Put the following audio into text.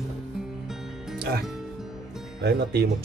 Đấy, nó tìm một.